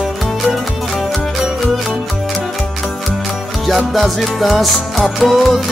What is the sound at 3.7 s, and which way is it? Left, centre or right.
Music, centre.